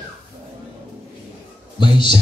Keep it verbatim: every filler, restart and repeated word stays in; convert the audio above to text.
Maisha.